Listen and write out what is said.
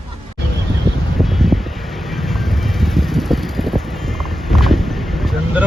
चंद्र.